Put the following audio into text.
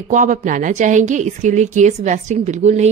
को आप अपनाना चाहेंगे। इसके लिए केस वेस्टिंग बिल्कुल नहीं।